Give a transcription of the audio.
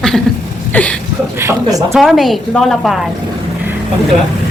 Pagod ka na ba? Stormate, Lola Park. Pagod ka ba?